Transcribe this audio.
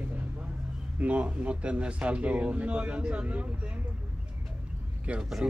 No, no tenés saldo. No, yo saldo no tengo. Quiero preguntar.